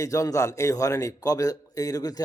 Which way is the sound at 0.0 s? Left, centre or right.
Left.